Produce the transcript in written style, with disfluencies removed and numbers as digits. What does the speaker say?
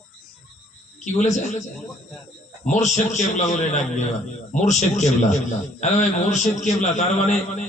কি বলেছে? মোর্শেদ কেবলা বলে ডাকবে এবার। মোর্শেদ কেবলা। আরে ভাই, মোর্শেদ কেবলা তার মানে